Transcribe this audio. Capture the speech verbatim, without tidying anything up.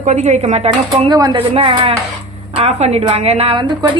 கொதிக்க வைக்க மாட்டாங்க. பொங்க வந்ததுமே ஆஃப் பண்ணிடுவாங்க. நான் வந்து கொதி.